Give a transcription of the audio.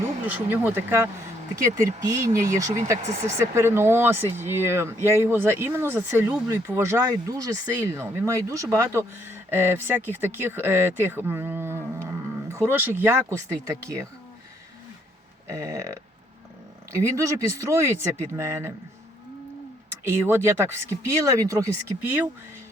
Люблю, що в нього таке терпіння є, що він так це все переносить. І я його іменно за це люблю і поважаю дуже сильно. Він має дуже багато всяких таких тих хороших якостей таких. І він дуже підстроюється під мене. І от я так вскипіла, він трохи вскипів.